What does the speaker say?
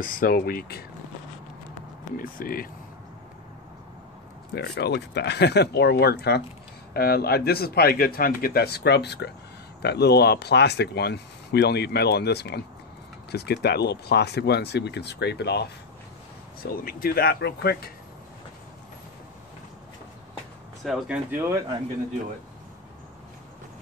So weak. Let me see. There we go. Look at that. More work, huh? This is probably a good time to get that scrub, that little plastic one. We don't need metal on this one. Just get that little plastic one and see if we can scrape it off. So let me do that real quick. So I was going to do it. I'm going to do it.